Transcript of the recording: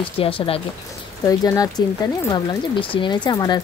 বৃষ্টি আসার আগে। তো ওই জন্য আর চিন্তা নেই, ভাবলাম যে বৃষ্টি নেমেছে, আমার আর।